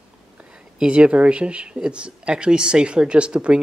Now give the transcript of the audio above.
Easier variation, it's actually safer just to bring